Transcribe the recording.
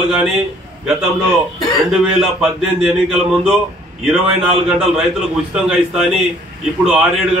కానీ గతంలో 2018 ఎన్నికల ముందు 24 గంటలు రైతులకు ఉచితంగా ఇస్తా అని ఇప్పుడు 6-7.